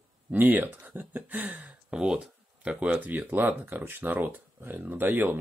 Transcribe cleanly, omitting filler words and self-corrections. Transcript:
Нет. Вот такой ответ. Ладно, короче, народ, надоело.